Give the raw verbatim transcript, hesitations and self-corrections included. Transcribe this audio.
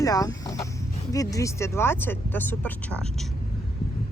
Від двісті двадцять та Supercharge.